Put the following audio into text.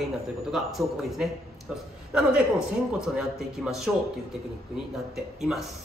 因になっていることがすごく多いですね。なので、この仙骨を狙っていきましょうというテクニックになっています。